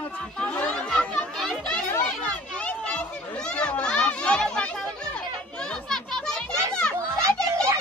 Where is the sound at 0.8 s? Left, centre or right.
Centre.